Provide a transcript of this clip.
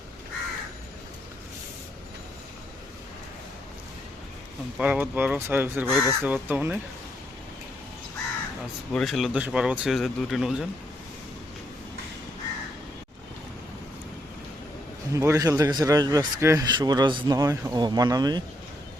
পারাবত 12 সার্ভিসের বাইরে আছে বর্তমানে। আজ বরিশালের উদ্দেশ্যে পারাবত সিরিজের দুটি নৌযান। বরিশাল থেকে ছেড়ে আসবে আজকে শুভরাজ 9 ও মানামি।